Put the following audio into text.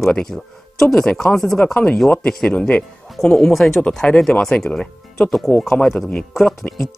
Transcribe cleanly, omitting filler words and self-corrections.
ができると。ちょっとですね、関節がかなり弱ってきてるんで、この重さにちょっと耐えられてませんけどね。ちょっとこう構えた時にクラッとね、いっ